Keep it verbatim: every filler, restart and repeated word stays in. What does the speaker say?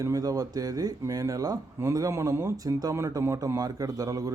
ఎనిమిదవ తేదీ మే నెల. ముందుగా మనము చింతామణి టమోటా మార్కెట్ ధరల గురించి.